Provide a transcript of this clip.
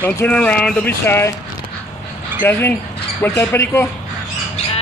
Don't turn around, don't be shy. Jasmine, vuelta al perico.